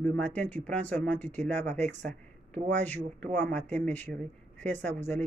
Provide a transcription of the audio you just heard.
Le matin, tu prends seulement, tu te laves avec ça. 3 jours, 3 matins, mes chéris. Fais ça, vous allez.